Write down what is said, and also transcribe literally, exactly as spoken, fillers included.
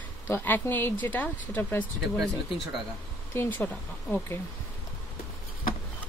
তো এক নিয়ে এইট যেটা, সেটা প্রাইস এটা প্রাইস তিনশো টাকা। তিনশো টাকা, ওকে।